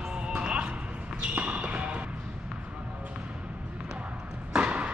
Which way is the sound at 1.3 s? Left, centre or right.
Right.